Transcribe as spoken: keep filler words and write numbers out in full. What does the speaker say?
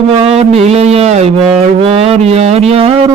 நிலையாய் வாழ்வார் யார் யாரோ.